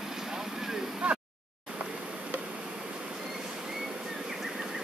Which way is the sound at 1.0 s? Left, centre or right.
Right.